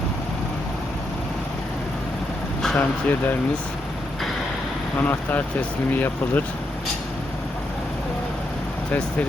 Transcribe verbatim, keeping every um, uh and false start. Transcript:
Şantiyeleriniz anahtar teslimi yapılır. Testleri.